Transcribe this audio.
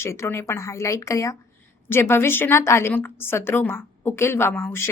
ક્ષેત્રોને પણ હાઇલાઇટ કર્યા, જે ભવિષ્યના તાલીમ સત્રોમાં ઉકેલવામાં આવશે.